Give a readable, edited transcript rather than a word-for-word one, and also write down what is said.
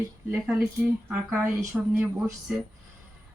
লেখালেখি, আঁকা এইসব নিয়ে বসছে।